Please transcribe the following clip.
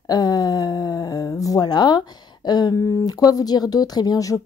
Voilà. Quoi vous dire d'autre? Eh bien, je